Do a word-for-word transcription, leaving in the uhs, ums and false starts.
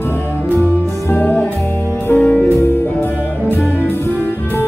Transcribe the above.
And he's standing by.